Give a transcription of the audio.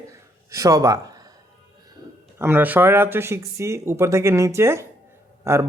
সবা। আমরা সয়রাচ শিখছি উপর থেকে নিচে, আর।